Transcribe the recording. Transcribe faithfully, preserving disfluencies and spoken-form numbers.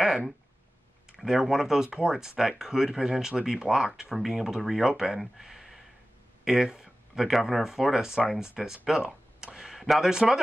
And they're one of those ports that could potentially be blocked from being able to reopen if the governor of Florida signs this bill. Now, there's some other